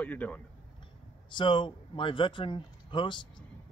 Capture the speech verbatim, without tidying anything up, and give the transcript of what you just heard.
What you're doing. So my veteran post.